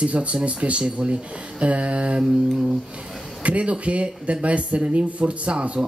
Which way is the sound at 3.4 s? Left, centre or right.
Right.